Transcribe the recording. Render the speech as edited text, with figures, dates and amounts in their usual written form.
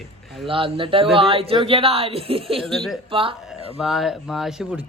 അല്ല, എന്നിട്ട് വായിച്ചു നോക്കിയാണ് ആര്? എന്നിട്ട് മാഷ് പിടിച്ചു.